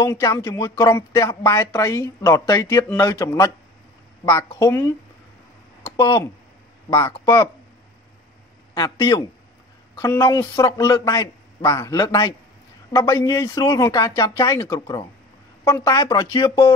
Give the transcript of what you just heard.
ងចាំជាមួយក្រុមផ្ទះបែត្រីដទៃទៀតនៅចំណុចបាទឃុំខ្ពើមបាទខ្ពើបអាទាវក្នុងស្រុកលើកដែកបាទលើកដែកដើម្បីងាយស្រួលក្នុងការចាត់ចែងនិងគ្រប់គ្រងប៉ុន្តែប្រជាពល